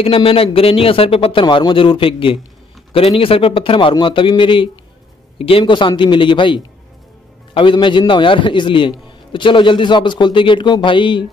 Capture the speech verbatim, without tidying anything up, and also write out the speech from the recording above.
देखना मैं ना ग्रैनी के सर पे पत्थर मारूंगा जरूर फेंक के, ग्रैनी के सर पे पत्थर मारूंगा तभी मेरी गेम को शांति मिलेगी भाई। अभी तो मैं जिंदा हूँ यार इसलिए। तो चलो जल्दी से वापस खोलते गेट को भाई।